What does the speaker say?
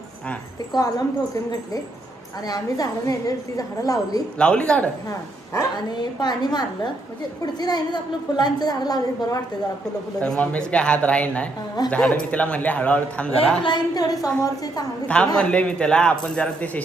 हा. ते कॉलम ठोकून घेतले आणि आम्ही झाडं नेले, ती झाडं लावली. लावली झाड? हा, आणि पाणी मारलं. म्हणजे पुढची लाईनच आपलं फुलांचं झाड लावले, बरं वाटतं जरा फुलं फुलं. तर मम्मीच काय हात राहील नाही. झाडं मी त्याला म्हणले हळूहळू थांब जरा. एक लाईन तेवढी समोरची चांगली. थांब म्हणले मी त्याला, आपण जरा ते.